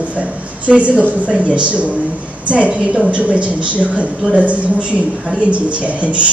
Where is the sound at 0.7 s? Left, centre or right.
Right.